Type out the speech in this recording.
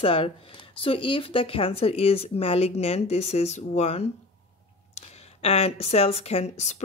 So if the cancer is malignant, this is one, and cells can spread.